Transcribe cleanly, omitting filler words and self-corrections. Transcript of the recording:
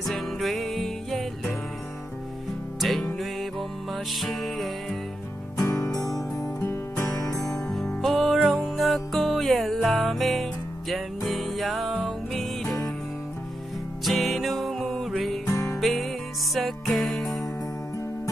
စင်တွေရဲ့လေတိမ်တွေပေါ်မှာရှိတယ်ဟိုတော့ငါကိုရဲ့လာမင်းပြန်မြင်ရောက်မိတယ်ကြည်နူးမှုတွေပေးစခဲ့။